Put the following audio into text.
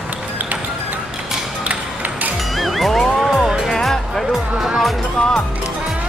โอ้เป็นไงฮะ เดี๋ยวดูสกอร์ดูสกอร์